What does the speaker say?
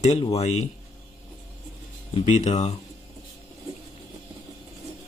Del y be the